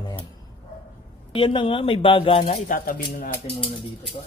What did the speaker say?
Yan. Yan na nga, may baga na. Itatabi na natin muna dito to.